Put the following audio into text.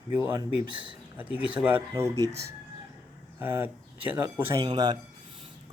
Joan Bibbs, at higit sa lahat, No Gates. At shout out po sa inyong lahat.